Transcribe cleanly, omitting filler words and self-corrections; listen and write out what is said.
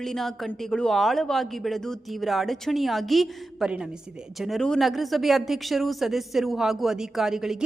ಮುಳ್ಳಿನ ಕಂಟಿಗಳು ಆಳವಾಗಿ ಬೆಳೆದು ತೀವ್ರ ಅಡಚಣೆಯಾಗಿ ಪರಿಣಮಿಸಿದೆ. ಜನರು ನಗರಸಭೆ ಅಧ್ಯಕ್ಷರು, ಸದಸ್ಯರು ಹಾಗೂ ಅಧಿಕಾರಿಗಳಿಗೆ.